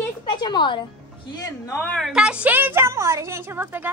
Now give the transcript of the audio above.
Esse pé de amora. Que enorme! Tá cheio de amora, gente. Eu vou pegar.